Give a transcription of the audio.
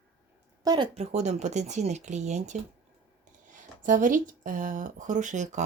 Перед приходом потенційних клієнтів заваріть хорошої кави.